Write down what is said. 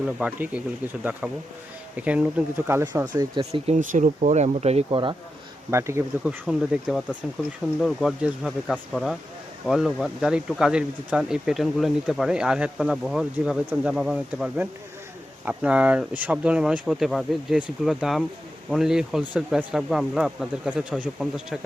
Batik, এগুলো কিছু দেখাবো। এখানে নতুন কিছু কালেকশন আছে, এটা সিকোয়েন্সের উপর এমব্রয়ডারি করা বাটিকের ভিতরে খুব সুন্দর দেখতে পাচ্ছেন, খুবই সুন্দর গর্জিয়াসভাবে কাজ করা অল ওভার। যারা একটু কাজের ভিতরে চান এই প্যাটার্নগুলো নিতে পারে। আর হাতপানা বহর যেভাবে চান জামা বানাতে পারবেন, আপনার সব ধরনের মানুষ পরতে পারবে। ড্রেসগুলোর দাম only wholesale price রাখবো আমরা আপনাদের কাছে 650 টাকা।